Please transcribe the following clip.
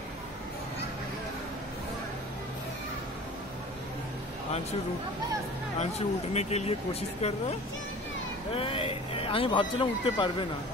अंशु उठने के लिए कोशिश कर रहा है। আমি ভাবছিলাম উঠতে পারবে না।